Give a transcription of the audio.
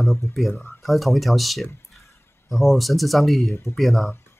都不变啊，它是同一条弦，然后绳子张力也不变啊。